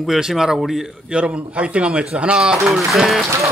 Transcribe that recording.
공부 열심히 하라고 우리 여러분 화이팅 한번 해주세요. 하나, 둘, 셋.